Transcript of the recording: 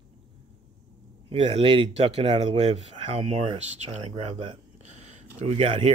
Look at that lady ducking out of the way of Hal Morris trying to grab that. What do we got here?